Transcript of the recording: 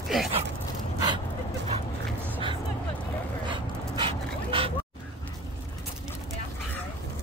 She's like, let me over. What do you want? You're nasty, right?